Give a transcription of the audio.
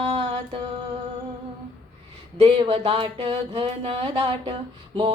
देव दाट घन दाट.